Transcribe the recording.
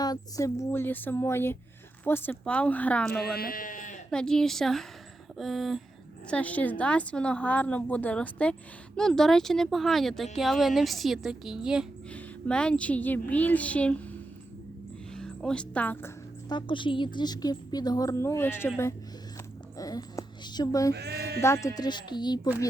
Цибулі самої посипав гранулами. Надіюся, це щось дасть, воно гарно буде рости. Ну, до речі, непогані такі, але не всі такі. Є менші, є більші. Ось так. Також її трішки підгорнули, щоб дати трішки їй повітря.